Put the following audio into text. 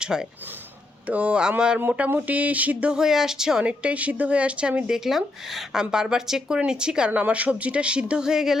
হয়। তো আমার মোটামুটি সিদ্ধ হয়ে আসছে, অনেকটাই সিদ্ধ হয়ে আসছে আমি দেখলাম। আমি বারবার চেক করে নিচ্ছি, কারণ আমার সবজিটা সিদ্ধ হয়ে গেলে।